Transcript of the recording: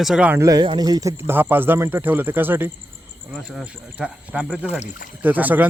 हे सगळं आणलं आहे आणि हे इथे 5-10 मिनटं ठेवलं, ते कशासाठी? टेम्परेचरसाठी. त्याचं सगळ्या.